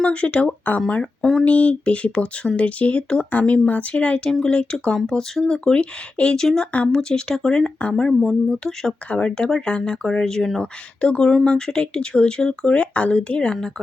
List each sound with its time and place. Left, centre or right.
0.0 s speech: left
1.2 s speech: centre
1.5 s speech: left; by 5.7 s centre
5.7 s speech: left
6.3 s speech: centre